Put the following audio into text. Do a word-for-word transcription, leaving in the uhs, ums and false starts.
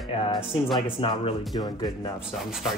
Uh, seems like it's not really doing good enough, so I'm gonna start